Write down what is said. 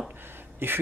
If